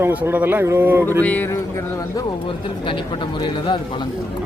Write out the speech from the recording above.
அவங்க சொல்கிறதெல்லாம் இவ்வளோ பயிருங்கிறது வந்து ஒவ்வொருத்தருக்கும் தனிப்பட்ட முறையில் தான் அது பலன் தரும்.